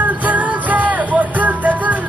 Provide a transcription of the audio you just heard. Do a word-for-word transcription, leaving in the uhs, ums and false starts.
दिल के वो दिल से दिल।